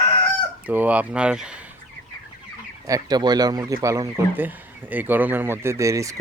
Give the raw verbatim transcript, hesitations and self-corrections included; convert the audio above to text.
তো আপনার একটা ব্রয়লার মুরগি পালন করতে এই গরমের মধ্যে দেড়।